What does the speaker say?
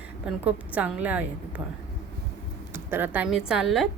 पण खूप चांगलं आहे ते फळ. तर आता आम्ही चाललो.